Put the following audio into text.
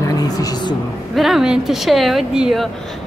Milanesi ci sono. Veramente, cioè, oddio.